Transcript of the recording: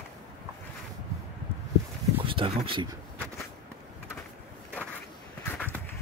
Gustave Opsip.